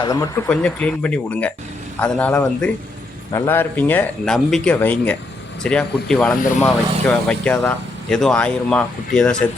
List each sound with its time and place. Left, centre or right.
0.0 s speech: centre
0.4 s speech: centre